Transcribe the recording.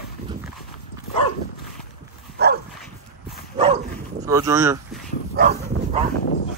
Go, Junior.